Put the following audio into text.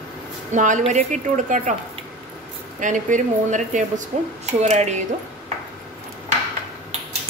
4 വരെയൊക്കെ ഇട്ട് കൊടുക്കാം കേട്ടോ. ഞാനിപ്പോൾ ഒരു 3.5 table spoon sugar add ചെയ്തു.